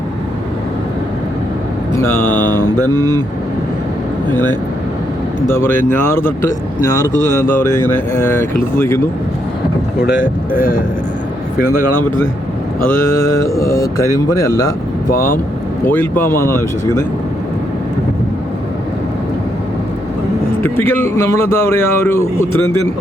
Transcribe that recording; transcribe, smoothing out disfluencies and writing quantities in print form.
Then ഇങ്ങനെ എന്താ പറയുക, ഞാറ് നട്ട് ഞാർക്ക് എന്താ പറയുക ഇങ്ങനെ കിളുത്ത് നിൽക്കുന്നു ഇവിടെ. പിന്നെന്താ കാണാൻ പറ്റുന്നത്? അത് കരിമ്പനയല്ല, ഓയിൽ പാമാണെന്നാണ് വിശ്വസിക്കുന്നത്. ടിപ്പിക്കൽ നമ്മളെന്താ പറയുക, ഒരു ഉത്തരേന്ത്യൻ.